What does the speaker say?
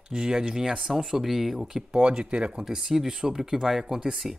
de adivinhação sobre o que pode ter acontecido e sobre o que vai acontecer.